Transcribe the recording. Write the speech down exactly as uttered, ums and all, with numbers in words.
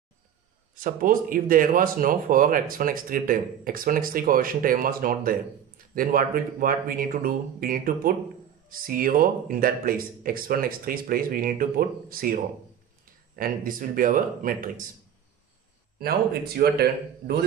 Suppose if there was no four x one x three term, x one x three coefficient term was not there, then what will what we need to do? We need to put zero in that place. X one x three's place we need to put zero, and this will be our matrix. Now it's your turn. Do